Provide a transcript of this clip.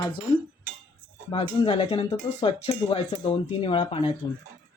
भाजून झाल्याच्यानंतर तो स्वच्छ धुवायचा 2-3 वेळा पाण्यातून.